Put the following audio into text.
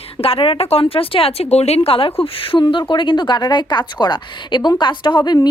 গারারাটা কন্ট্রাস্টে আছে golden colour, খুব সুন্দর করে কিন্তু গারারায় কাজ করা এবং কাজটা হবে।